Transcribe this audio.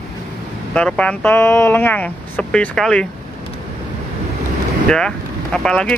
Terpantau lengang, sepi sekali. Ya, apalagi